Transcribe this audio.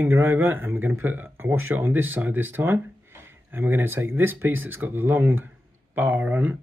Finger over, and we're going to put a washer on this side this time, and we're going to take this piece that's got the long bar on.